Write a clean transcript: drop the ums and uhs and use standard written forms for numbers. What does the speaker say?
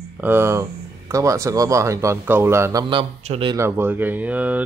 Các bạn sẽ có bảo hành toàn cầu là 5 năm, cho nên là với cái